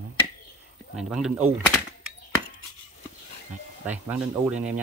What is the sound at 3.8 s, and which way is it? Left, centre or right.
Speech, centre.